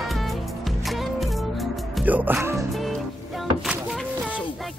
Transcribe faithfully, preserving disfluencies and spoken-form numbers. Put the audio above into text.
Yo.